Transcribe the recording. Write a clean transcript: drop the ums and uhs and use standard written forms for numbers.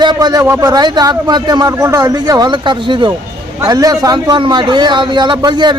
ಪದೇ ಪದೇ ಒಬ್ಬ ರೈತ ಆತ್ಮಹತ್ಯೆ ಮಾಡಿಕೊಂಡು ಅಲ್ಲಿಗೆ ಹೊಲಕ್ಕೆ ಕರೆಸಿದೆವು. ಅಲ್ಲೇ ಸಾಂತ್ವನ ಮಾಡಿ ಅದು ಎಲ್ಲ ಬಗೆಹರಿ.